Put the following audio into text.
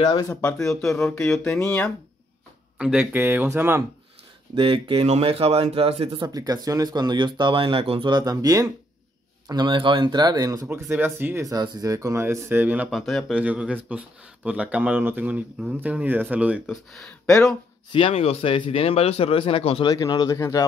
Graves, aparte de otro error que yo tenía, de que, ¿cómo se llama? De que no me dejaba entrar a ciertas aplicaciones cuando yo estaba en la consola también. No me dejaba entrar, no sé por qué se ve así, o sea, si se ve con se ve bien la pantalla, pero yo creo que es pues la cámara, no tengo ni idea, saluditos. Pero sí, amigos, si tienen varios errores en la consola y que no los dejen entrar.